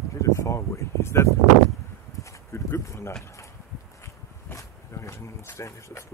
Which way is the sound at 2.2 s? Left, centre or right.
Left.